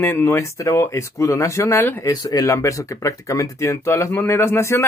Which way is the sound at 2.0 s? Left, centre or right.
Left.